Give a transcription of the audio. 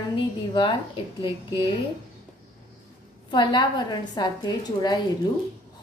ની દિવાલ એટલે કે ફલાવરણ સાથે જોડાયેલું.